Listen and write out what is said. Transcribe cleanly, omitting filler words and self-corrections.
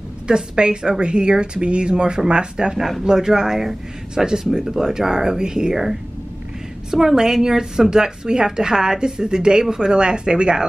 The space over here to be used more for my stuff, not the blow dryer. So I just moved the blow dryer over here. Some more lanyards, some ducks we have to hide. This is the day before the last day. We got a